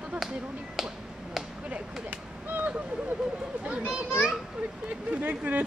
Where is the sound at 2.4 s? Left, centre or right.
Right.